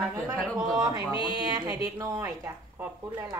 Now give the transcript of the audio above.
เงินมาให้พ่อให้แม่ให้เด็กน้อยจ้ะ ขอบคุณหลายๆ